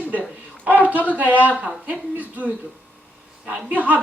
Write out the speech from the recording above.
Şimdi ortalık ayağa kalktı. Hepimiz duyduk. Yani bir haber.